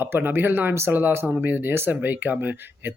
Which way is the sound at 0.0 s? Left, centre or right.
Right.